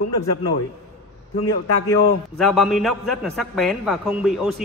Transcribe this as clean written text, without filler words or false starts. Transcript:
Cũng được dập nổi, thương hiệu Takyo. Dao băm inox rất là sắc bén và không bị oxy.